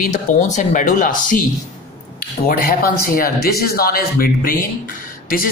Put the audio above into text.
The pons and medulla. See what happens here. This is known as midbrain. This is